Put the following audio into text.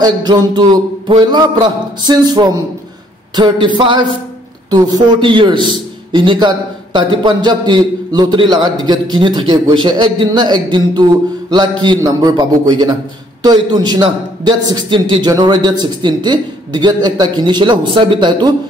Ekjon tu poila pra since from 35 to 40 years enika tate Punjab te lottery laga ticket kini thake koise, ek din na ek din tu lucky number pabo koi kena. To etu nishina date 16 te, January date 16 te ticket ekta kinisile, hosa bi tai tu.